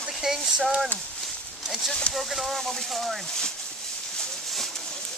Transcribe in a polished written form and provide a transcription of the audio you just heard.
The king's son. It's just a broken arm. I'll be fine.